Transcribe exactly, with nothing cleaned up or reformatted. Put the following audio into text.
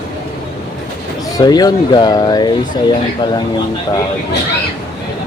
So yun guys, ayan pa lang yung tao dito.